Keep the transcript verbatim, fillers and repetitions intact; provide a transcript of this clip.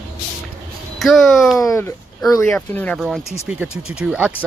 Good early afternoon, everyone. T-Speaker two two two X.